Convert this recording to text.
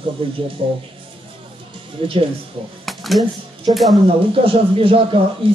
Wyjdzie po zwycięstwo. Więc czekamy na Łukasza Zwierzaka i